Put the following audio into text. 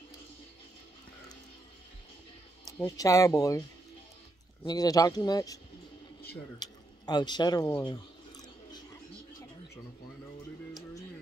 What's Cheddar Boy? Niggas that talk too much? Cheddar. Oh, Cheddar Boy. I'm trying to find out what it is right now.